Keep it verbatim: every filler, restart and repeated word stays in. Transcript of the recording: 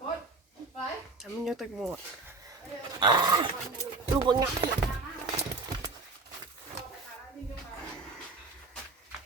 แต่มันยังแตกหมด ลูกบางอย่าง